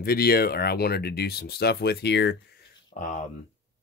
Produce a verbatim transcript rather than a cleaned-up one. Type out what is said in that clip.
Video, or I wanted to do some stuff with here. Um,